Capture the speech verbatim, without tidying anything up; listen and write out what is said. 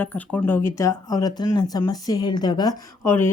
ಕರ್ಕೊಂಡೋಗಿದ್ದ. ಅವ್ರ ಹತ್ರ ನನ್ನ ಸಮಸ್ಯೆ ಹೇಳಿದಾಗ ಅವ್ರು.